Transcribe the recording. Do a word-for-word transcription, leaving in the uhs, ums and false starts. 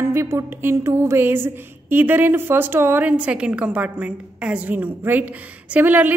Be put in two ways, either in first or in second compartment, as we know, right? Similarly.